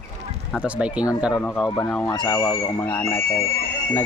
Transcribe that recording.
Atos bikingon karon, no, kauban na akong asawa ug akong mga anak kay.